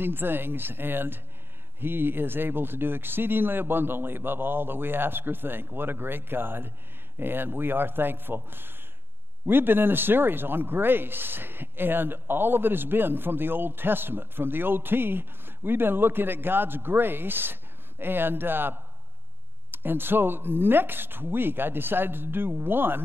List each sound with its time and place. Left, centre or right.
0.0 s speech: right